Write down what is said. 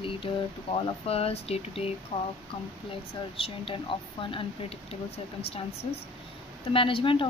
Leader to all of us, day-to-day, complex, urgent, and often unpredictable circumstances. The management